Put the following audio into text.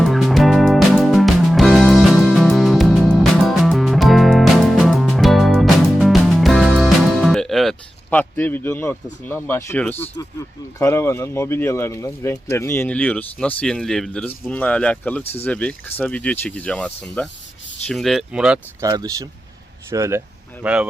Evet, pat diye videonun ortasından başlıyoruz. Karavanın mobilyalarının renklerini yeniliyoruz. Nasıl yenileyebiliriz? Bununla alakalı size bir kısa video çekeceğim aslında. Şimdi Murat kardeşim şöyle. Merhaba.